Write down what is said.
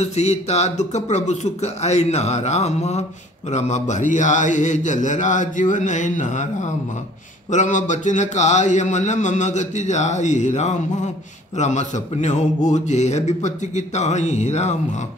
सीता दुख प्रभु सुख ऐना रामा. रामा भरियाए जल राजीव नैना रामा. राम बचन काय मन मम गति जाई रामा. राम सपने बूझे विपत्ति की ताई रामा.